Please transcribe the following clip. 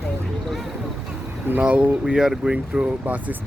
Now we are going to bus.